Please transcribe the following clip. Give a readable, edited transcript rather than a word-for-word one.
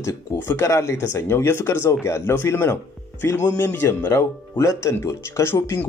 ምትኩ ፍቅር አለ የተሰኘው የፍቅር ዘውግ ያለው ፊልም ነው። ፊልሙም የሚጀምረው ሁለት ጥንዶች ከ shopping